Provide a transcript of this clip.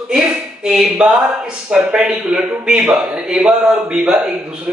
If A bar is perpendicular to B bar, यानी A बार और B bar एक दूसरे।